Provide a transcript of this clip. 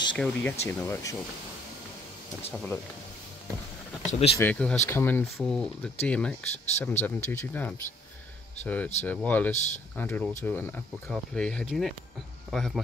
Skeldy Yeti in the workshop. Let's have a look. So this vehicle has come in for the DMX 7722 DABs. So it's a wireless Android Auto and Apple CarPlay head unit. I have my